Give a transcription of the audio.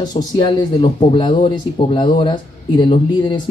Sociales de los pobladores y pobladoras y de los líderes.